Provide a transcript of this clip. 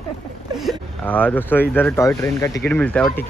दोस्तों, इधर toy train का टिकट मिलता है और टिकट।